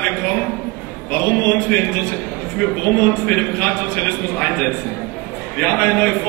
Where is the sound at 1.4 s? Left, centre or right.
Left.